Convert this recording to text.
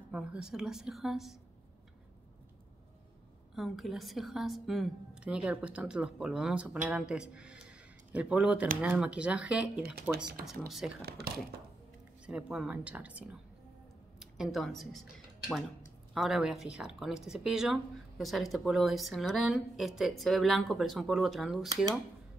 Vamos a hacer las cejas. Aunque las cejas, tenía que haber puesto antes los polvos. Vamos a poner antes el polvo, terminar el maquillaje y después hacemos cejas porque se me pueden manchar si no. Entonces, bueno, ahora voy a fijar con este cepillo. Voy a usar este polvo de Saint Laurent. Este se ve blanco, pero es un polvo translúcido.